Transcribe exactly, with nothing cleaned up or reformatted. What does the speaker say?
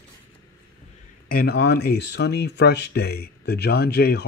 And on a sunny, fresh day, the John J.